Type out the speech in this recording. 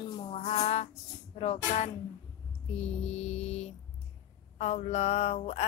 Mubarakan fihi. Allahu.